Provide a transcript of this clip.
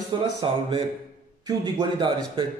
Pistola a salve più di qualità rispetto.